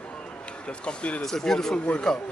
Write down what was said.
Just completed It's a beautiful workout.